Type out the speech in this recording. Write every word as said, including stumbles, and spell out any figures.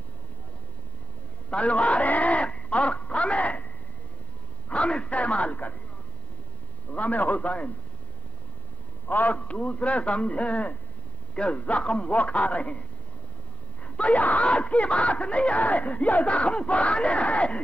तलवारें और खमे हम इस्तेमाल करें गमे हुसैन, और दूसरे समझें कि जख्म वो खा रहे हैं। तो ये आज की बात नहीं है, ये जख्म पुराने हैं।